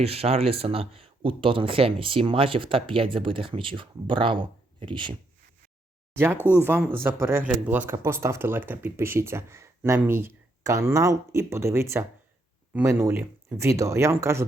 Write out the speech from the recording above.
Рішарлісона у Тоттенхемі. 7 матчів та 5 забитих м'ячів. Браво, Ріші. Дякую вам за перегляд. Будь ласка, поставте лайк та підпишіться на мій канал і подивіться минулі відео. Я вам кажу.